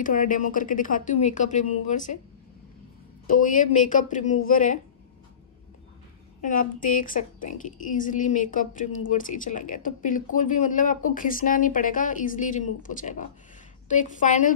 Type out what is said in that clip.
थोड़ा डेमो करके दिखाती हूँ मेकअप रिमूवर से। तो ये मेकअप रिमूवर है और आप देख सकते हैं कि easily makeup remover से ही चला गया। तो बिल्कुल भी मतलब आपको घिसना नहीं पड़ेगा, ईजिली रिमूव हो जाएगा। तो एक फाइनल।